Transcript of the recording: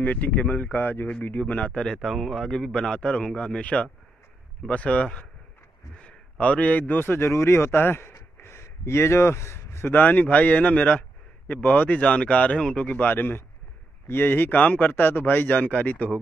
Mating camel का जो है वीडियो बनाता रहता हूँ, आगे भी बनाता रहूँगा हमेशा बस। और ये दोस्तों ज़रूरी होता है, ये जो सुदानी भाई है ना मेरा, ये बहुत ही जानकार है ऊँटों के बारे में, ये यही काम करता है तो भाई जानकारी तो होगी।